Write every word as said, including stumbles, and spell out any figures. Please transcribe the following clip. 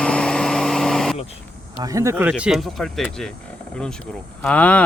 클러치. 아, 핸들 그리고 이제 클러치. 변속할 때 이제 이런 식으로. 아.